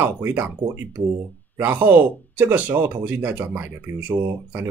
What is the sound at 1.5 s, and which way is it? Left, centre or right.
Speech, right.